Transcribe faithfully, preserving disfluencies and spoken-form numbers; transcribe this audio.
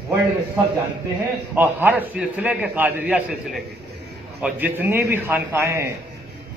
World में सब जानते हैं और हर सिलसिले के, कादरिया सिलसिले के और जितनी भी खानकाहें हैं।